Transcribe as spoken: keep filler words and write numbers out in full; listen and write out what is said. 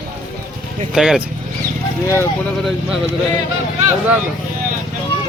काय करायचं? कोणाकडे?